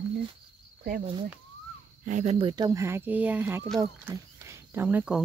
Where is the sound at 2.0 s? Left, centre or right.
Right.